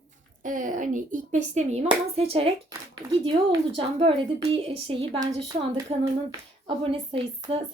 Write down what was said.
Hani ilk 5 demeyeyim ama seçerek gidiyor olacağım. Böyle de bir şeyi bence şu anda kanalın abone sayısı.